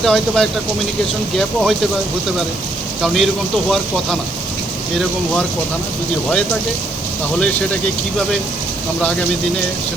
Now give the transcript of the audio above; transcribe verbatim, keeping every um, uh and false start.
এটা হয়তো বা একটা কমিউনিকেশন গ্যাপও হইতে পারে হতে পারে, কারণ এরকম তো হওয়ার কথা না, এরকম হওয়ার কথা না। যদি হয়ে থাকে, তাহলে সেটাকে কিভাবে আমরা আগামী দিনে।